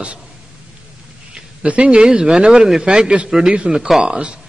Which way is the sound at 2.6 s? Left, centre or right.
Centre.